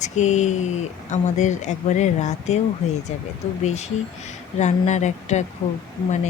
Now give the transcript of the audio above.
আজকে আমাদের একবারে রাতেও হয়ে যাবে, তো বেশি রান্নার একটা খুব মানে।